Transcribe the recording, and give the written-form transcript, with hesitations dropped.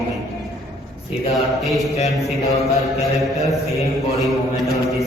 See the artist and see the avatar character, same body movement on this.